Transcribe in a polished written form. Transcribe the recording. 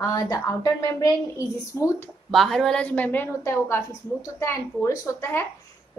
The outer membrane is smooth, बाहर वाला जो मेम्ब्रेन होता है वो काफ़ी स्मूथ होता है एंड पोरस होता है।